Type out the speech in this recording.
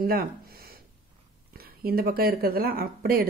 இந்த பக்கம் இருக்கிறதெல்லாம் அப்படியே.